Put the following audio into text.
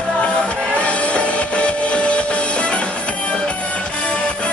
(no speech)